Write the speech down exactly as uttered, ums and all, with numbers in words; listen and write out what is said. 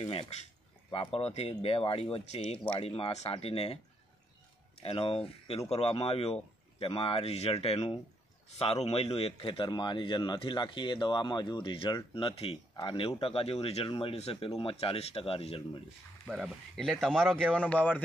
Max વાપરવાથી બે વાડી વચ્ચે એક વાડીમાં આ છાંટીને એનો પેલું કરવામાં આવ્યો, તેમાં આ રિઝલ્ટ એનું સારું મળ્યું એક ખેતરમાં. અને જે નથી લાખી એ દવામાં હજુ રિઝલ્ટ નથી. આ નેવું ટકા જેવું રિઝલ્ટ મળ્યું છે, પેલુંમાં ચાલીસ ટકા રિઝલ્ટ મળ્યું છે. બરાબર. એટલે તમારો કહેવાનો ભાવાર્થ.